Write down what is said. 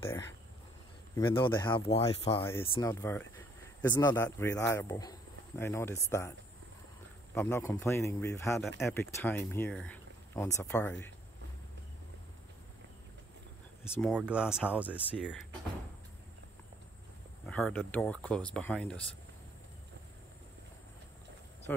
There. Even though they have Wi-Fi, it's not that reliable. I noticed that. But I'm not complaining. We've had an epic time here on safari. There's more glass houses here. I heard the door close behind us. So